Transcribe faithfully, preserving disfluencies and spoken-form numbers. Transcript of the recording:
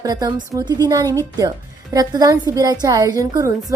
प्रथम स्मृतिदिनानिमित्त रक्तदान शिबिराचे आयोजन करून.